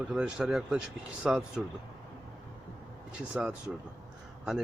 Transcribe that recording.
Arkadaşlar yaklaşık 2 saat sürdü. 2 saat sürdü. Hani.